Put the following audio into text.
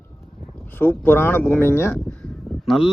சூப்பரான பூமிங்க. நல்ல.